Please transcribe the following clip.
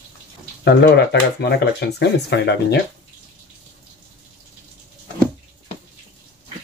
நல்ல ஒரு அட்டகாசமான கலெக்ஷன்ஸ்ங்க, மிஸ் பண்ணிடாதீங்க.